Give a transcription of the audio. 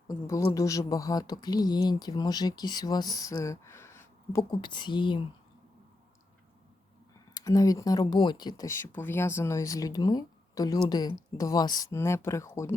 От було дуже багато клієнтів, може, якісь у вас покупці. Навіть на роботі, те, що пов'язано із людьми, то люди до вас не приходять.